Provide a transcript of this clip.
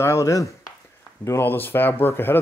Dial it in. I'm doing all this fab work ahead of